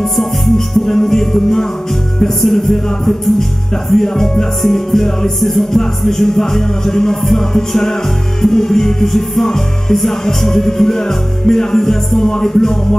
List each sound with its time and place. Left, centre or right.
0.0 s music: centre